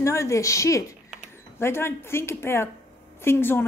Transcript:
Know their shit. They don't think about things on